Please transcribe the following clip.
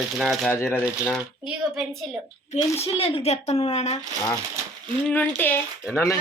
తెచ్చిన, చార్జీరా తెచ్చిన. ఇదిగో పెన్సిల్. పెన్సిల్ ఎందుకు తెస్తాను నాన్న? ఇన్నుంటే. ఎన్ని?